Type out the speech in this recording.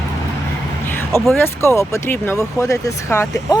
Обов'язково потрібно виходити з хати.